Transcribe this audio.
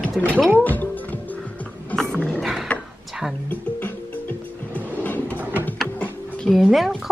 들도 있습니다. 잔. 여기에는.